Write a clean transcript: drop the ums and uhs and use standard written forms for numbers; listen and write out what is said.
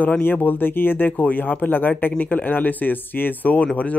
दौरान ये बोलते हैं कि ये देखो यहाँ पे लगा है टेक्निकल एनालिसिस, ये जोन।